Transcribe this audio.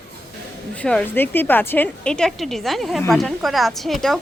Shorts দেখতেই পাচ্ছেন, এটা একটা ডিজাইন, এখানে বাটন করা আছে, এটাও।